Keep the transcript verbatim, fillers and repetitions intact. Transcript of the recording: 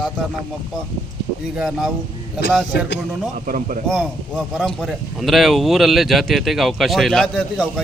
ತಾತ, ನಮ್ಮಪ್ಪ, ಈಗ ನಾವು ಎಲ್ಲ ಸೇರ್ಕೊಂಡು. ಪರಂಪರೆ. ಹ್ಞೂ, ಪರಂಪರೆ. ಅಂದರೆ ಊರಲ್ಲೇ ಜಾತೀಯತೆಗೆ ಅವಕಾಶ ಇಲ್ಲ. ಜಾತೀಯತೆಗೆ ಅವಕಾಶ.